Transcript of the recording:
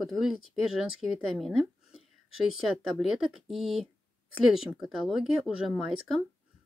Вот выглядят теперь женские витамины. 60 таблеток. И в следующем каталоге, уже майском,